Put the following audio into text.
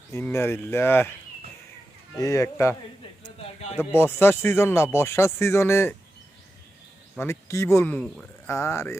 ইন্নালিল্লাহ। এই একটা এটা বর্ষার সিজন না, বর্ষার সিজনে মানে কি বলবো, আরে।